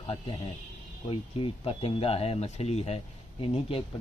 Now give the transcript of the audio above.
खाते हैं। कोई कीट पतंगा है, मछली है, इन्हीं के।